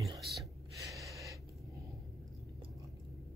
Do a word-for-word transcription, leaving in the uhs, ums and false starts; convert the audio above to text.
هست.